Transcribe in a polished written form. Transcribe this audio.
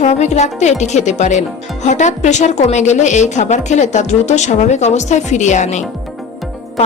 স্বাভাবিক রাখতে এটি খেতে পারেন। হঠাৎ প্রেশার কমে গেলে এই খাবার খেলে তা দ্রুত স্বাভাবিক অবস্থায় ফিরিয়ে আনে।